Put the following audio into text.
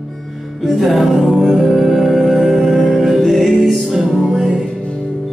Without a word, they swim away.